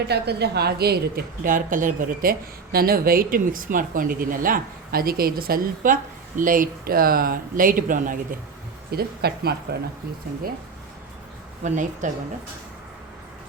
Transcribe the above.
ಹಾಕಿದ್ರೆ ಹಾಗೇ ಇರುತ್ತೆ, ಡಾರ್ಕ್ ಕಲರ್ ಬರುತ್ತೆ. ನಾನು ವೈಟ್ ಮಿಕ್ಸ್ ಮಾಡ್ಕೊಂಡಿದ್ದೀನಲ್ಲ, ಅದಕ್ಕೆ ಇದು ಸ್ವಲ್ಪ light light brown ಆಗಿದೆ. ಇದು ಕಟ್ ಮಾಡ್ಕೊಳ್ಳೋಣ ಪೀಸ್ ಹಂಗೆ. ಒಂದು ನೈಫ್ ತಗೊಂಡು.